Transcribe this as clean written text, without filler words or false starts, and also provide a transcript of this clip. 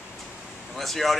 Unless you're out